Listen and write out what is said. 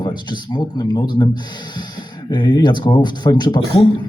Czy smutnym, nudnym? Jacku, w twoim przypadku?